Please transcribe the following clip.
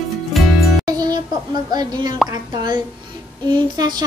Gusto niyo po mag-order ng katol sa